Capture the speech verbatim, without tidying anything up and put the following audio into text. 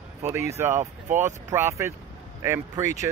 For these uh, false prophets and preachers.